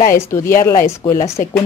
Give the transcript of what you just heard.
A estudiar la escuela secundaria.